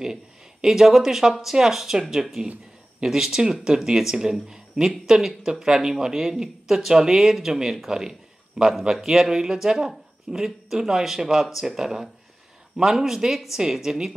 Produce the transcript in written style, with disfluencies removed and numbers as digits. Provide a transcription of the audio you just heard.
এই জগতে সবচেয়ে আশ্চর্য কি? যুধিষ্ঠির উত্তর দিয়েছিলেন, নিত্য নিত্য প্রাণী মরে, নিত্য চলের জমের ঘরে, বাদ বাকি আর রইল যারা, মৃত্যু নয় সে ভাবছে তারা। মানুষ দেখছে যে।